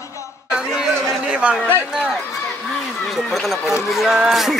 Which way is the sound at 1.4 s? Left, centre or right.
Centre.